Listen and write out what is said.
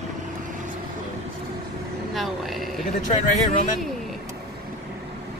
It's closed. No way. Look at the train right here, Roman.